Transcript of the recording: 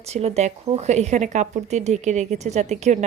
ছিল, দেখো এখানে কাপড় দিয়ে ঢেকে রেখেছে যাতে কেউ না।